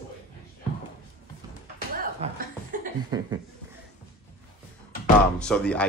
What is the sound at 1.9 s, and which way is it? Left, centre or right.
Chuckle, right.